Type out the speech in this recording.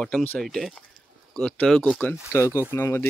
Bottom site आहे, तळ कोकण. तळ कोकणामध्ये.